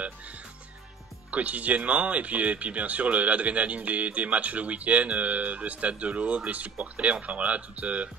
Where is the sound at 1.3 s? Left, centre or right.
Right.